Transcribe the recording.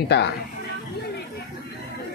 Ta.